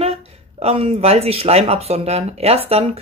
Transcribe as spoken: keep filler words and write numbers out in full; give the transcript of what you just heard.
ähm, weil sie Schleim absondern. Erst dann